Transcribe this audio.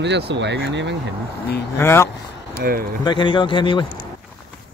มันจะสวยไงนี่มันเห็น แล้ว เออ ได้แค่นี้ก็ต้องแค่นี้เว้ย